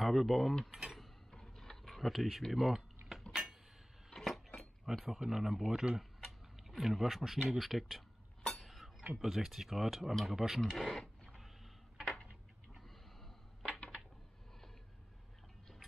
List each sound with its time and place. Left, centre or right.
0.0 s speech: centre
0.7 s speech: centre
1.3 s typing: centre
4.1 s clink: centre
4.9 s speech: centre
5.9 s tick-tock: centre
7.4 s speech: centre
8.5 s clink: centre
9.1 s speech: centre
10.8 s a sound: centre